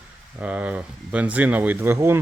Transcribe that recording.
Бензиновий двигун.